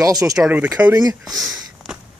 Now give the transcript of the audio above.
Also started with a coating.